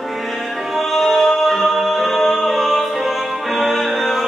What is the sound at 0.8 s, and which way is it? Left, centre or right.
Music, centre.